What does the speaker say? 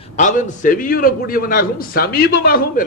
அவன் செவியுறக்கூடியவனாகவும் சமீபமாகவும்.